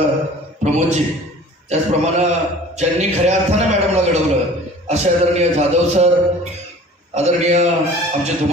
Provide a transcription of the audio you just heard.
प्रमोदजी, त्याचप्रमाणे ज्यांनी खऱ्या अर्थानं मॅडमला घडवलं असे आदरणीय जाधव सर, आदरणीय आमचे.